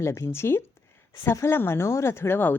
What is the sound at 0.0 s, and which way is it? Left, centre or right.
A woman's voice, left.